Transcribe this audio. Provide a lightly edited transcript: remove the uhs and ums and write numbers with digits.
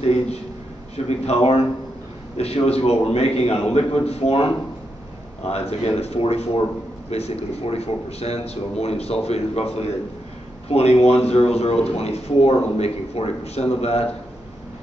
Stage shipping tower. This shows you what we're making on a liquid form. It's again at 44, basically 44%. So ammonium sulfate is roughly at 21,0024. We're making 40% of that.